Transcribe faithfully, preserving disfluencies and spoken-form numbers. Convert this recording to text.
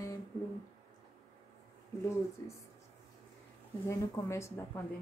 Exemplo, luzes. Mas aí no começo da pandemia.